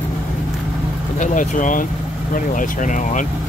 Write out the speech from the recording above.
The headlights are on, running lights are now on.